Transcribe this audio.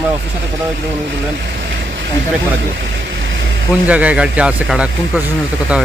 আমরা অফিসের সাথে কথা হয়েছিল, উনি বললেন ব্রেক করার জন্য। কোন জায়গায় গাড়িটা আছে, কারা, কোন প্রশাসনের সাথে কথা?